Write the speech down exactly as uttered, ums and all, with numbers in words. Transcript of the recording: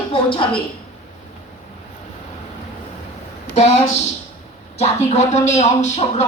পৌঁছাবে। দেশ জাতি গঠনে অংশগ্রহণ।